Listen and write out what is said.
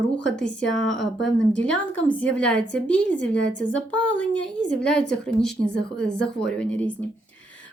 Рухатися певним ділянкам, з'являється біль, з'являється запалення і з'являються хронічні захворювання різні.